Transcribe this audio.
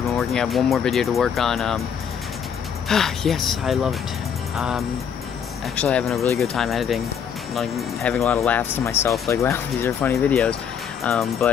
Been working. I have one more video to work on. Yes, I love it. Actually having a really good time editing, like having a lot of laughs to myself, like, wow, these are funny videos. But